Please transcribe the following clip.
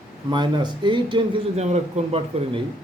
Minus এই 10কে যদি আমরা কনভার্ট করে নেই।